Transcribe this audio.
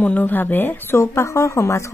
মনোভাৱে চৌপাশৰ সমাজখন।